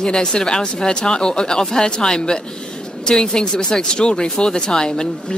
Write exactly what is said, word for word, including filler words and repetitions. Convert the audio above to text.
You know, sort of out of her time, or of her time, but doing things that were so extraordinary for the time and.